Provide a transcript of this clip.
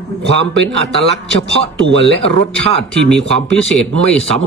ความเป็นอัตลักษณ์เฉพาะตัวและรสชาติที่มีความพิเศษไม่ซ้ำ